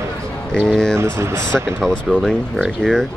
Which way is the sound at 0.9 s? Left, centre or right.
Right.